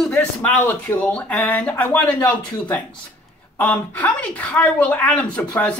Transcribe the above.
This molecule, and I want to know two things. How many chiral atoms are present?